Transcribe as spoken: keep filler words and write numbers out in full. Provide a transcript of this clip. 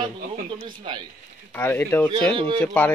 আর এটা হচ্ছে নিচে পাড়ে।